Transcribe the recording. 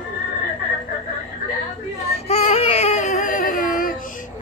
Love you, Ate.